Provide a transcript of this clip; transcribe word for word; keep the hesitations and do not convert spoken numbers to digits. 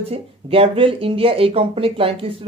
Gabriel India এই কোম্পানির client লিস্টে।